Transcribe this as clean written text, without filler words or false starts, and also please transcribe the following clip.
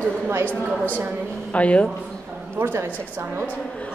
Դուք Մայիս Նիկողոսյանին։ Այո։ Որտեղից եք ծանոթ։